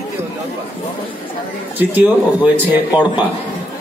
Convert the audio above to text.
তৃতীয় হয়েছে অর্পা।